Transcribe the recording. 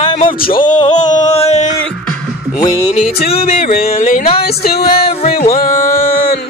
Of joy. We need to be really nice to everyone.